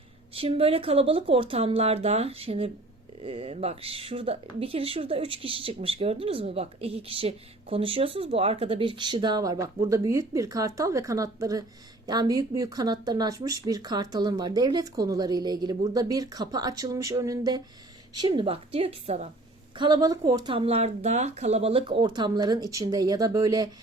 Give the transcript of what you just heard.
Şimdi böyle kalabalık ortamlarda, şimdi bak şurada bir kere şurada 3 kişi çıkmış, gördünüz mü? Bak iki kişi konuşuyorsunuz. Bu arkada bir kişi daha var. Bak burada büyük bir kartal ve kanatları, yani büyük büyük kanatlarını açmış bir kartalın var. Devlet konuları ile ilgili burada bir kapı açılmış önünde. Şimdi bak diyor ki sana kalabalık ortamlarda, kalabalık ortamların içinde ya da böyle.